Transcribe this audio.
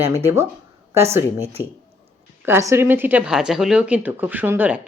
আমি দেব কাসুরি মেথি। কাসুরি মেথিটা ভাজা হলেও কিন্তু খুব সুন্দর একটা